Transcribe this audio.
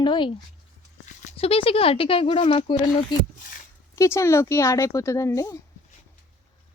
So బేసిక్గా అరటికాయ కూడా మా కూరల్లోకి, కిచెన్లోకి యాడ్ అయిపోతుందండి.